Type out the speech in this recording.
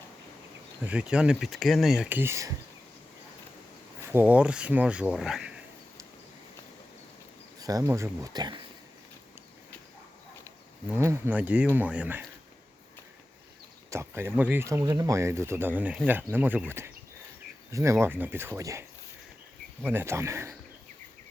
Життя не підкине якийсь форс-мажор. Все може бути. Ну, надію маємо. Так, а може, їх там вже немає, я йду туди до них. Ні, не може бути. Зневажно підході. Вони там.